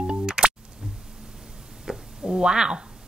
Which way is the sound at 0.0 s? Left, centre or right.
Right.